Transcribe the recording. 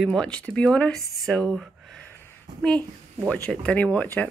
Much, to be honest, so me watch it, dinna watch it.